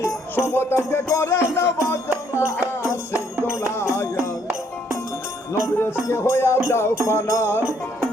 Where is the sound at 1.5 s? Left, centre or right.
Left.